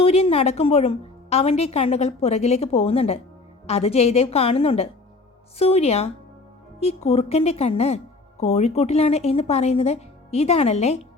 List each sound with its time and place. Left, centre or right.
0.0 s a woman's voice: centre